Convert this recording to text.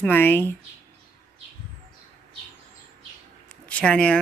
My channel.